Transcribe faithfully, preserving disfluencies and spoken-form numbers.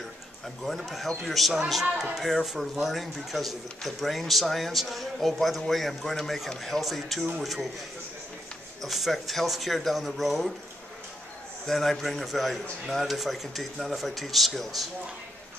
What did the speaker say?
I'm going to help your sons prepare for learning because of the brain science. Oh, by the way, I'm going to make them healthy too, which will affect healthcare down the road. Then I bring a value, not if I can teach, not if I teach skills.